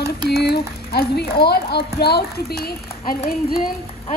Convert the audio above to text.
Of you, as we all are proud to be an Indian.